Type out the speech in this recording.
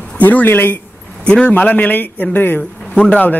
இருள்நிலை, இருள் மலநிலை என்று மூன்றாவது.